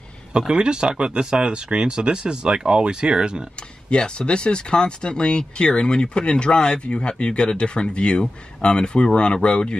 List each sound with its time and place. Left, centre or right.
0.3 s speech: right
3.9 s speech: left